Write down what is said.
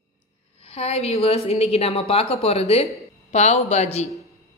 Hi viewers, இன்றைக்கி நம்ம பார்க்க போகிறது பாவ் பாஜி.